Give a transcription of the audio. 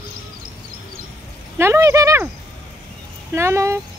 नमो इधर आ, नमो।